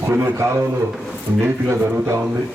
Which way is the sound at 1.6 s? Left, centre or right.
Right.